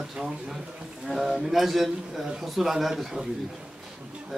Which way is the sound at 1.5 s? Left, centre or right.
Centre.